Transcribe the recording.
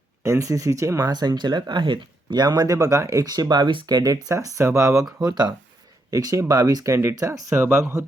NCCचे महासंचालक आहेत. यामध्ये बघा, 122 कॅडेटचा सहभाग होता. 122 कॅडेटचा सहभाग होता.